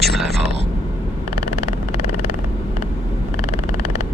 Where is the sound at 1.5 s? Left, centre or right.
Left.